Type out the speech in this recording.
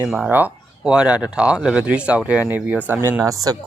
မှာတော့ဩဝါဒ1000 level 3စာအုပ်ထဲကနေပြီးတော့စာမျက်နှာ